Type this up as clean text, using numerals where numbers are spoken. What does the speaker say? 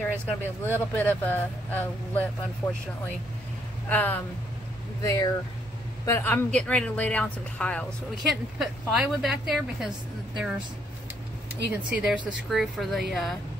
There is going to be a little bit of a lip, unfortunately, there. But I'm getting ready to lay down some tiles. We can't put plywood back there because there's, you can see there's the screw for the